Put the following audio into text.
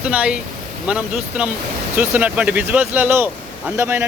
మనం చూస్తున్నటువంటి విజువల్స్లలో అందమైన.